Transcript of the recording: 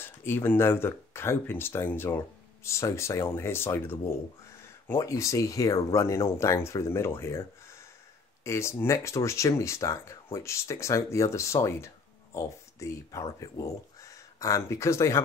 Even though the coping stones are, so say, on his side of the wall, what you see here running all down through the middle here is next door's chimney stack, which sticks out the other side of the parapet wall. And because they have